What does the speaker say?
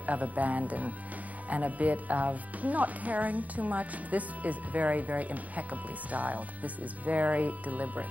Of abandon and a bit of not caring too much. This is very, very impeccably styled. This is very deliberate.